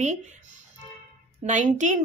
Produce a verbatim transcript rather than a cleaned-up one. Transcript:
Nineteen.